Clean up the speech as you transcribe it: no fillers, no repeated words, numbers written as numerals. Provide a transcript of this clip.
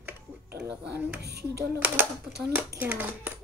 उल्टा लगा, सीधा लगा, पता नहीं क्या।